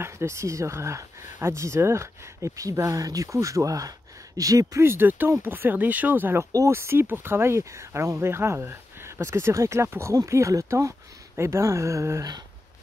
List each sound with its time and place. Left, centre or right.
0.0 s speech: right
4.8 s speech: right